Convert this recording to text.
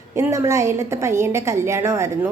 ഇന്ന് നമ്മൾ അയലത്തെ പയ്യന്റെ കല്യാണമായിരുന്നു.